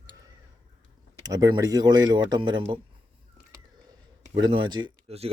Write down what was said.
അപ്പോൾ മെഡിക്കൽ കോളേജിൽ ഓട്ടം വരുമ്പം ഇവിടുന്ന് വാങ്ങിച്ച്.